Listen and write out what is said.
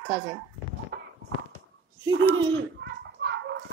Cousin.